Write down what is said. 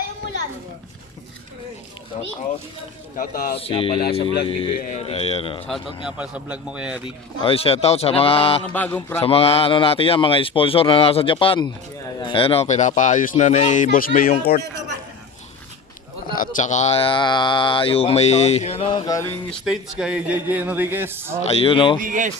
Shout out nga pala sa vlog ni Kuya Eric. Ayan o. Shout out nga pala sa vlog mo, Kuya Eric. Oy, shout out sa mga bagong sa mga ano natin yan, mga sponsor na nasa Japan. Ayan o, pinapaayos na ni Boss May yung court. At saka yung may Ano, galing States kay JJ Enriquez. Ayun o. Enriquez.